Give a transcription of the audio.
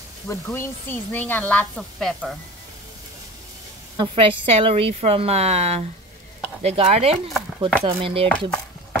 With green seasoning and lots of pepper. Fresh celery from the garden. Put some in there to.